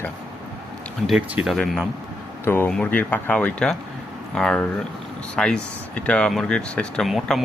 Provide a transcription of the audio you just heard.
ঢেকচি তাদের নাম। তো মুরগির পাখা ওইটা, আর সাইজ এটা মুরগির সাইজটা মোটামুটি।